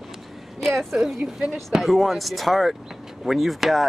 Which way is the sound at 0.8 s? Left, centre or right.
Centre.